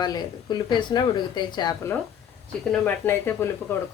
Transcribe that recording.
లేదు, పులుపు వేసినా ఉడుకుతాయి చేపలు. చికెన్ మటన్ అయితే పులుపు.